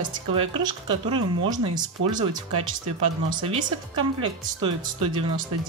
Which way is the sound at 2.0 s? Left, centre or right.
Right.